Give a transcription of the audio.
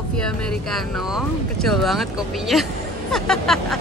Kopi americano, kecil banget kopinya.